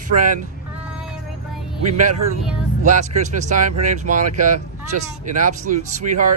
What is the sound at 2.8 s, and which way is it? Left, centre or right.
Speech, right.